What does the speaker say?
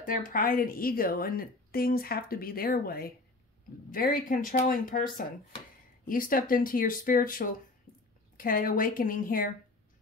Their pride and ego, and things have to be their way. Very controlling person. You stepped into your spiritual, okay, awakening here.